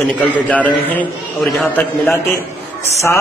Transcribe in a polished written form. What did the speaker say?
निकलते जा रहे हैं और यहाँ तक मिला के।